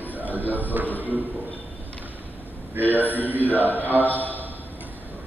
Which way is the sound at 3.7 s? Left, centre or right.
Right.